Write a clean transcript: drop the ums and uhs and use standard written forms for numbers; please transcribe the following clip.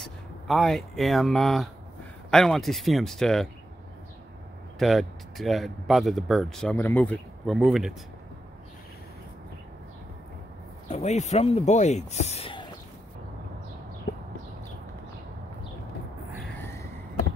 I don't want these fumes to bother the birds, so I'm going to move it. We're moving it away from the boids.